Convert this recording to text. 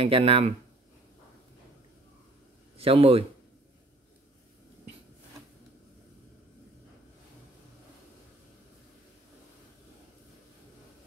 Cho 5 60.